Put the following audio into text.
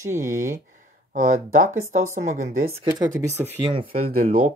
Și dacă stau să mă gândesc, cred că ar trebui să fie un fel de loc.